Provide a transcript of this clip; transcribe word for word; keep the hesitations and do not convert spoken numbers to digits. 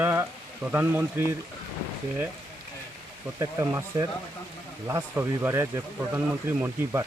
প্রধানমন্ত্রীর যে প্রত্যেকটা মাসের লাস্ট রবিবারে যে প্রধানমন্ত্রী মন কি বাত।